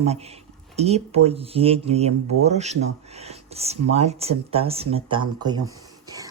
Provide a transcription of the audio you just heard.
І поєднуємо борошно з смальцем та сметанкою.